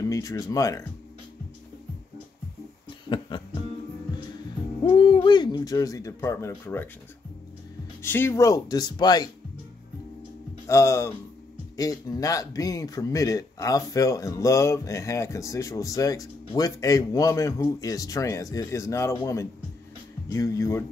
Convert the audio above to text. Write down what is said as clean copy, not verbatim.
Demetrius Minor. Woo-wee, New Jersey Department of Corrections. She wrote, despite it not being permitted, I fell in love and had consensual sex with a woman who is trans. It is not a woman. You are.